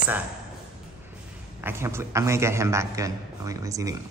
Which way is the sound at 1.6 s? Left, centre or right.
Centre.